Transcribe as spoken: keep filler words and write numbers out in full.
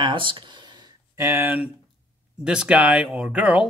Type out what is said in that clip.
Task, and this guy or girl.